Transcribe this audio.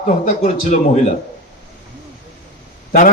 আত্মহত্যা করেছিল মহিলা। তারা।